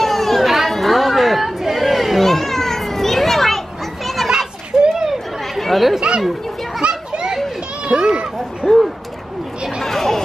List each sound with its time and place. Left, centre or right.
0.0 s chatter: centre
1.8 s children playing: centre
4.7 s chatter: centre
5.6 s chatter: centre
5.9 s chatter: right
6.9 s children playing: right
8.6 s a sound: centre
9.8 s chatter: centre